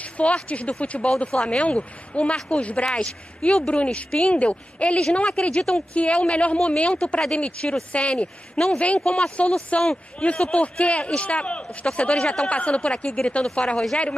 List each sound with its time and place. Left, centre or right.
0.0 s speech: left